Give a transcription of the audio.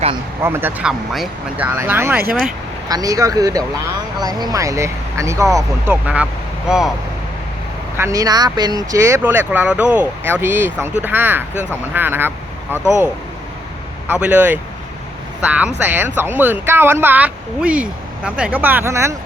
กันว่ามันจะฉ่ำไหมมันจะอะไรไหม ล้างใหม่ใช่ไหม คันนี้ก็คือเดี๋ยวล้างอะไรให้ใหม่เลย อันนี้ก็ฝนตกนะครับ ก็คันนี้นะเป็นเชฟโรเลตโคโลราโด LT 2.5 เครื่อง 2005 นะครับ ออโต้ เอาไปเลย 329,000 บาท อุ้ย300,000กว่าบาทเท่านั้น